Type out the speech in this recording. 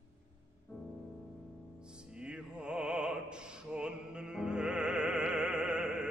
Sie hat schon.